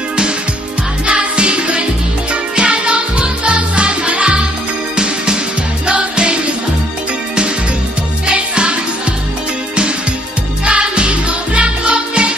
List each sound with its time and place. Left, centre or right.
1.0 s music: right
8.3 s music: right
10.6 s music: right